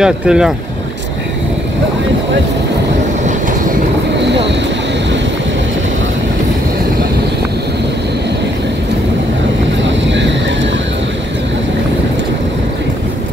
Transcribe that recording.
Prijatelja.